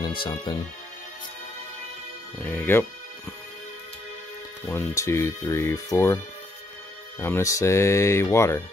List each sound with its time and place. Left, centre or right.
0.0 s speech: centre
2.4 s speech: centre
4.6 s speech: centre
7.2 s speech: centre